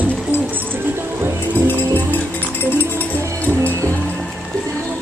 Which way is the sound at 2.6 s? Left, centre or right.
Left.